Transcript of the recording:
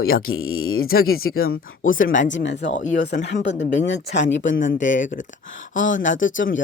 여기저기 지금 옷을 만지면서 이 옷은 한 번도 몇 년 차 안 입었는데 그러다 아, 나도 좀.